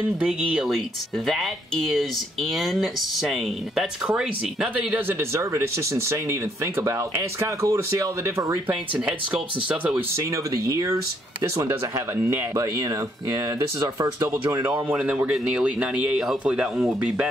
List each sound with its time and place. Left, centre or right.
0.2 s speech: centre
0.7 s speech: centre
5.3 s speech: right
8.6 s speech: centre
10.1 s speech: right
14.6 s speech: right